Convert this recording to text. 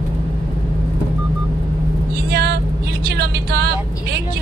인역 1km 앞 100km.